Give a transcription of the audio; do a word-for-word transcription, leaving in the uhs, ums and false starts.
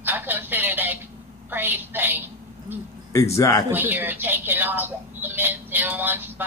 I consider that praise paint. Exactly. When you're taking all the elements in one spot.